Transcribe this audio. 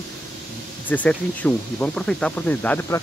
1721. E vamos aproveitar a oportunidade para